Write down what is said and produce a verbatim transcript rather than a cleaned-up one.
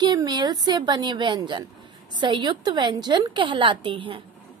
के मेल से बने व्यंजन संयुक्त व्यंजन कहलाते हैं।